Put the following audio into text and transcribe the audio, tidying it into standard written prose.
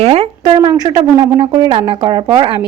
তো মাংসটা ভুনা ভুনা করে রান্না করার পর আমি